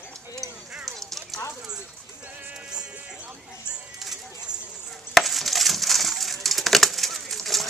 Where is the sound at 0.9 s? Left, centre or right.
Centre.